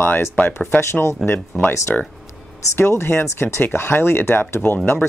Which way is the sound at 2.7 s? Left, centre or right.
Left.